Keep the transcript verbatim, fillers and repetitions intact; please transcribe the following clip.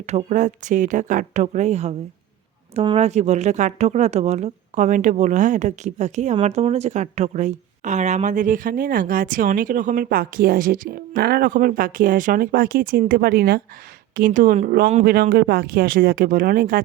ঠোকরাচ্ছে, এটা কাঠঠোকরাই হবে। তোমরা কি বলো, এটা কাঠঠোকরা তো বলো, কমেন্টে বলো। হ্যাঁ, এটা কী পাখি? আমার তো মনে হচ্ছে কাঠঠোকরাই। আর আমাদের এখানে না গাছে অনেক রকমের পাখি আসে, নানা রকমের পাখি আসে। অনেক পাখি চিনতে পারি না, কিন্তু রং বেরঙের পাখি আসে যাকে বলে। অনেক গাছ।